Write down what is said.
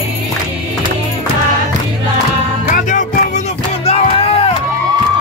Cadê o povo do fundão, é?